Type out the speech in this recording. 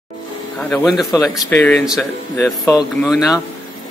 I had a wonderful experience at the Fog Muna.